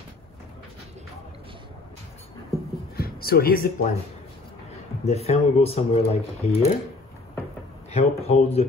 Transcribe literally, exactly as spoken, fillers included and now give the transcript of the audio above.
So here's the plan. The fan will go somewhere like here, help hold the